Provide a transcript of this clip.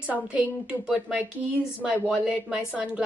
Something to put my keys, my wallet, my sunglasses.